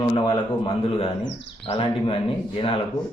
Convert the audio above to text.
ఉన్న వాళ్ళకు మందులు కానీ అలాంటివన్నీ జనాలకు.